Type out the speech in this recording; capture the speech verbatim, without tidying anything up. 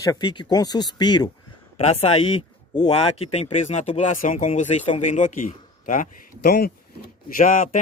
Fique com suspiro para sair o ar que tem preso na tubulação, como vocês estão vendo aqui, tá? Então, já tem.